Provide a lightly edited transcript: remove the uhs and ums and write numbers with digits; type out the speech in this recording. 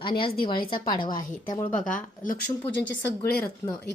आणि आज दिवाळीचा पाडवा आहे, त्यामुळे बघा लक्ष्मीपूजनचे सगळे रत्न.